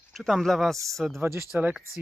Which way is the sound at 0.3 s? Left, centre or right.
Centre.